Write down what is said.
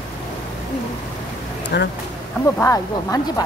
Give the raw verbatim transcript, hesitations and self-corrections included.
하나? 한번 봐, 이거 만져봐.